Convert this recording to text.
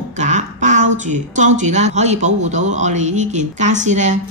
架包住裝住啦，可以保護到我哋呢件家私咧。